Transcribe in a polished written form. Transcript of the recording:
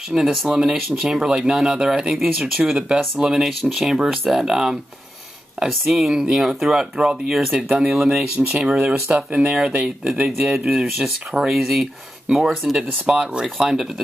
In this Elimination Chamber like none other. I think these are two of the best Elimination Chambers that I've seen, you know, throughout the years they've done the Elimination Chamber. There was stuff in there they did, it was just crazy. Morrison did the spot where he climbed up to the